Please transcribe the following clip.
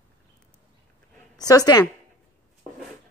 So stand.